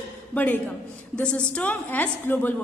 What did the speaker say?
बढ़ेगा। This is term as global.